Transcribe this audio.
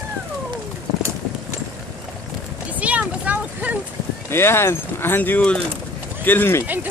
You see, I'm without hand. Yeah, and you will kill me. And.